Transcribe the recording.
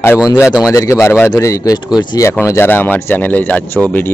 আর বন্ধুরা, তোমাদেরকে বারবার ধরে রিকোয়েস্ট করছি, এখনও যারা আমার চ্যানেলে যাচ্ছ, ভিডিও।